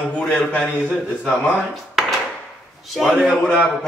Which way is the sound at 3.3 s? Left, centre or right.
Right.